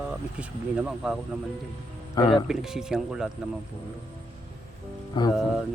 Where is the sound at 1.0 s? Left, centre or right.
Centre.